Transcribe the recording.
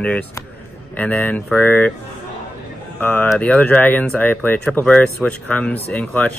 And then for the other dragons, I play Triple Burst, which comes in clutch.